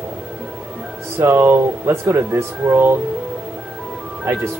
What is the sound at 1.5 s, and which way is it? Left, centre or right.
Speech, right.